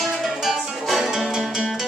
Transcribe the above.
(no speech)